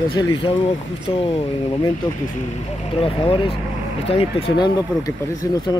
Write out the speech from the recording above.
Estamos justo en el momento que sus trabajadores están inspeccionando, pero que parece no están.